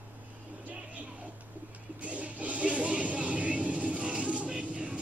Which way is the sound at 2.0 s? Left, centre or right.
Right.